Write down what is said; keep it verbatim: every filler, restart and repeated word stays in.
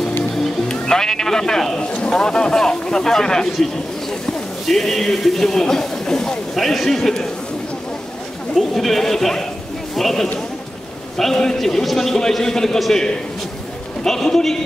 来年に向かってこの歌を歌おう。みんな手を挙げて。 J リーグディビジョンワン最終節、ホックド山形ブイエスサンフレッチェ広島にご来場いただきまして誠に。